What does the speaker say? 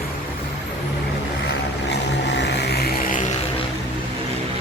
(no speech)